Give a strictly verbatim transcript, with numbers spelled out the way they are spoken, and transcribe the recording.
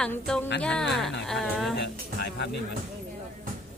งตรงหญ้า หันหันมาหน่อย เอ่อ เดี๋ยวจะถ่ายภาพนิ่งไว้